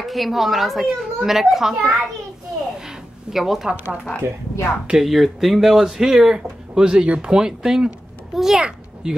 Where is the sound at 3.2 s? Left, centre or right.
Centre.